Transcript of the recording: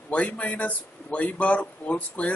Y minus y bar whole square.